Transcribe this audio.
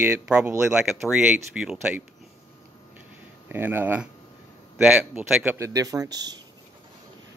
Get probably like a 3/8 butyl tape, and that will take up the difference.